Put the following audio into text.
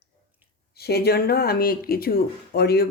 সেজন্য আমি কিছু অরিও।